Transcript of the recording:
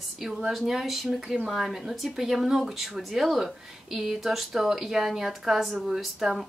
И увлажняющими кремами. Ну, типа, я много чего делаю, и то, что я не отказываюсь там.